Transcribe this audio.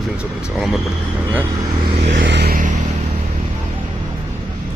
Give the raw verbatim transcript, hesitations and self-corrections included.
Insurance விளம்பரப்படுத்திருக்காங்க.